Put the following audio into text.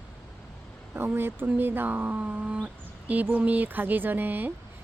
너무 예쁩니다. 이 봄이 가기 전에.